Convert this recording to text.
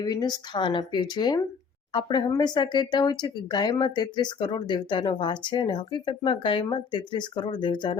દેવીનું સ્થાન આપ્યું છે. આપણે હંમેશા કહેતા હોય છે કે ગાયમાં 33 કરોડ દેવતાનો વાસ છે અને હકીકતમાં ગાયમાં 33 કરોડ દેવતાનો.